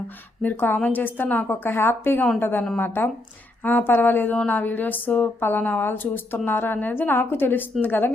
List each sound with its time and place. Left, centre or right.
0.4 s speech: left